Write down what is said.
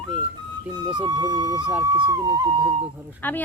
3 বছর ধৈর্য ধরছো, আর কিছুদিন একটু ধৈর্য ধরো। আমি।